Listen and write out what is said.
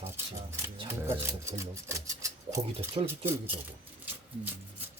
낫지. 장가시도 별로 없고 고기도 쫄깃쫄깃하고.